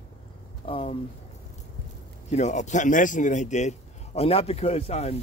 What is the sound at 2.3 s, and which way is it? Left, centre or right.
A man's voice, left.